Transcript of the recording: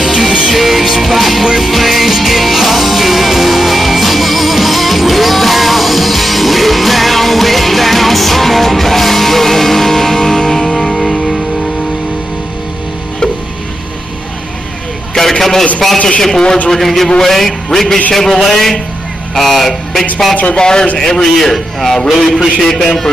To the shady spot where things get hot. Way down, way down, way down some old back road. Got a couple of sponsorship awards we're going to give away. Rigby Chevrolet, big sponsor of ours every year. Really appreciate them for